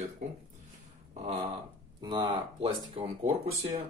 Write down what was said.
На пластиковом корпусе.